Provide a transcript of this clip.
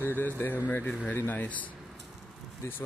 3 days they have made it very nice. This